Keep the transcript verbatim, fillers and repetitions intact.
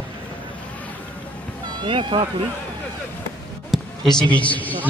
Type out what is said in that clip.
थोड़ा थोड़ी। इसी बीच।